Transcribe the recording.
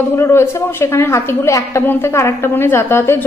গুলো রয়েছে এবং সেখানে হাতিগুলো একটা বন থেকে আরেকটা বনে যাতায়াতের।